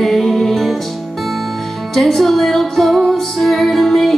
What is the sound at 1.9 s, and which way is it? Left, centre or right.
Music, centre.